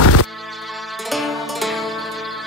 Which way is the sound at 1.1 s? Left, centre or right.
Centre.